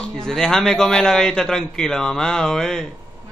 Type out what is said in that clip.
Dice, déjame comer la galleta tranquila, mamá, güey.